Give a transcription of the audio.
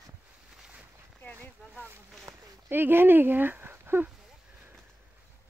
Kell nézni a lábadba. Igen.